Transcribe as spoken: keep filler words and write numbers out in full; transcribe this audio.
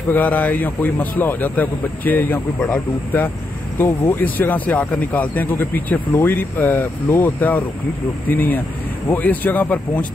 वगैरह है या कोई मसला हो जाता है, कोई बच्चे या कोई बड़ा डूबता है, तो वो इस जगह से आकर निकालते हैं, क्योंकि पीछे फ्लो ही फ्लो होता है और रुक रुकती नहीं है। वो इस जगह पर पहुंचते।